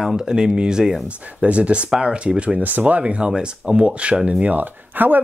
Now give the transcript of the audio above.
And in museums. There's a disparity between the surviving helmets and what's shown in the art. However,